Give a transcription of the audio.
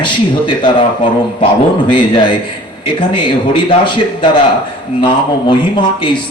হতে তারা পরম পাবন হয়ে যায়। এখানে হরিদাসের দ্বারা নাম ও মহিমাকে।